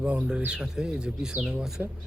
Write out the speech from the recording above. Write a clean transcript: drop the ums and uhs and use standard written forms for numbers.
বাউন্ডারির সাথে এই যে পিছনেও আছে।